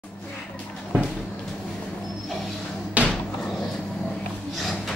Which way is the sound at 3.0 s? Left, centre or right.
Right.